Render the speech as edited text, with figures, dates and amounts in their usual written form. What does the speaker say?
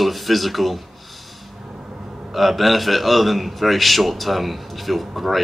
Sort of physical benefit other than very short term. You feel great.